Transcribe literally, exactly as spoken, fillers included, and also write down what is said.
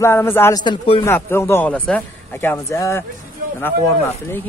Ularimiz alishtirib qo'ymabdi, xudo xolasa. Akamiz nima qilib yubormabdi, lekin.